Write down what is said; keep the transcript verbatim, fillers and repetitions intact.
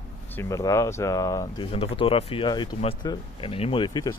Sí, en verdad, o sea, dirección de fotografía y tu máster en el mismo edificio.